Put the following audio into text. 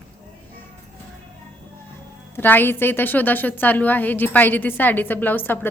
तर आईचं इथं शोधाशोध चालू आहे, जी पाहिजे ती साडीचं ब्लाऊज सापडत.